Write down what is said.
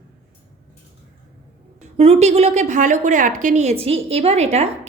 রুটিগুলোকে ভালো করে আটকে নিয়েছি। এবার এটা